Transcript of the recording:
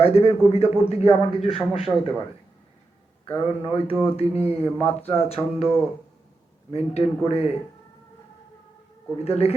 জয়দেবের কবিতা পড়তে গিয়ে আমার কিছু সমস্যা হতে পারে, কারণ হয়তো তিনি মাত্রা ছন্দ মেনটেন করে কবিতা লেখেন।